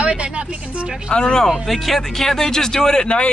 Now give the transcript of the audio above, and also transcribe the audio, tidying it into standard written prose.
Why would there not be construction? I don't know. They can't they just do it at night?